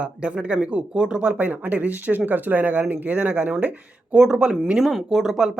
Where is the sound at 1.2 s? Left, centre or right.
Right.